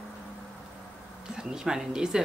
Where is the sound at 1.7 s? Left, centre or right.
Centre.